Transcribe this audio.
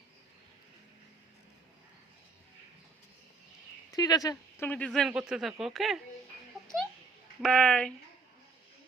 ঠিক আছে, তুমি ডিজাইন করতে থাকো। ওকে, বাই।